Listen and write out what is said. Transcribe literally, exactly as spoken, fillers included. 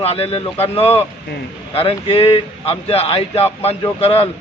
आलेले लोकांना, कारण की आमच्या आईचा अपमान जो करल.